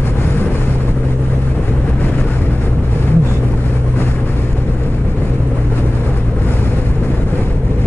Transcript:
(no speech)